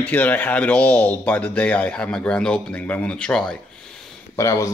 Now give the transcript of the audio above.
That I have it all by the day I have my grand opening, but I'm gonna try. But I was